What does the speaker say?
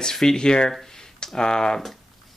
His feet here.